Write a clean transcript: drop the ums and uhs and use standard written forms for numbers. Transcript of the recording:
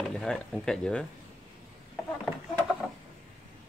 Lihat, angkat je.